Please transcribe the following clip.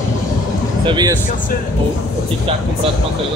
Sabias o Kiko já comprou as contas?